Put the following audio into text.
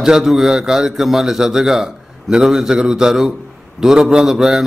ఆధ్యాత్మిక కార్యక్రమాన్ని శ్రద్ధగా నిర్వహించగలుగుతారు. దూర ప్రాంత ప్రయాణం.